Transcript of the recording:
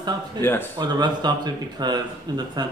Stops it? Yes. Or the ref stops it because in the 10th.